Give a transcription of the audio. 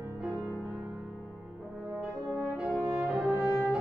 (no speech)